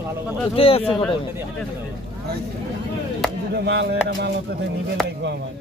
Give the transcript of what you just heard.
এটাই আছে গোটা। দুটো মাল, এটা মাল হতে নিবে লাগবো আমার।